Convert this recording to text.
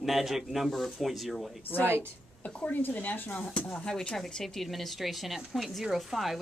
Magic number of 0.08. Right. According to the National Highway Traffic Safety Administration, at 0.05,